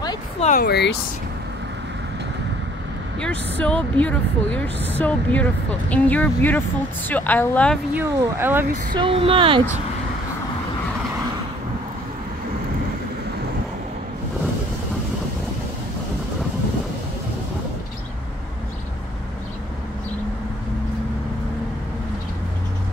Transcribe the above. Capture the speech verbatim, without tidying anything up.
White flowers. You're so beautiful. You're so beautiful. And you're beautiful too. I love you. I love you so much.